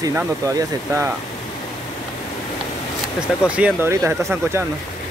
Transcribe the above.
Cocinando todavía, se está cociendo ahorita, se está sancochando.